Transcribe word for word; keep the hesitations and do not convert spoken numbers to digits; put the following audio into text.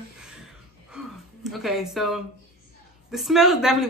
Okay, so the smell is definitely